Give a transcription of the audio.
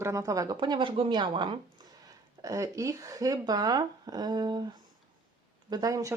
Granatowego, ponieważ go miałam i chyba wydaje mi się,